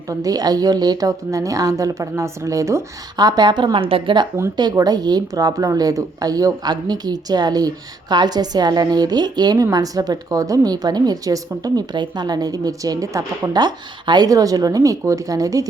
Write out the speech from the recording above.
ఉంటుంది. అయ్యో లేట్ అవుతుందని ఆందోళన పడనవసరం లేదు. ఆ పేపర్ మన దగ్గర ఉంటే కూడా ఏం ప్రాబ్లం లేదు. అయ్యో అగ్నికి ఇచ్చేయాలి, కాల్ చేసేయాలి అనేది ఏమి మనసులో పెట్టుకోవద్దు. మీ పని మీరు చేసుకుంటూ మీ ప్రయత్నాలు అనేది మీరు చేయండి. తప్పకుండా 5 రోజుల్లోనే మీ కోరిక అనేది.